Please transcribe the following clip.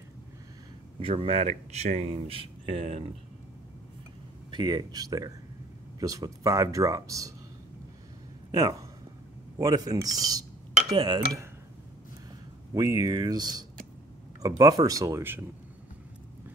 Dramatic change in pH there, just with 5 drops. Now, what if instead we use a buffer solution?